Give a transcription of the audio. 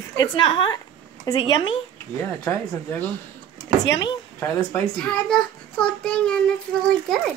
It's not hot? Is it yummy? Yeah, try it, Santiago. It's yummy? Try the spicy. Try the whole thing and it's really good.